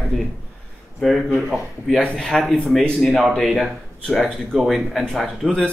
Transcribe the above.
Very good. We actually had information in our data to actually go in and try to do this.